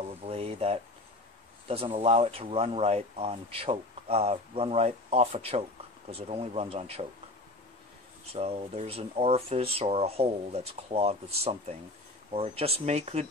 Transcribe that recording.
Probably that doesn't allow it to run right on choke, run right off a choke, because it only runs on choke. So there's an orifice or a hole that's clogged with something, or it just may could